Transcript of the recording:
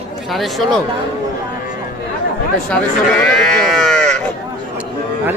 16.5। এটা 16.5 হলে বিক্রি হবে। আর।